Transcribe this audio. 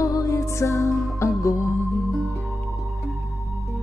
Огонь.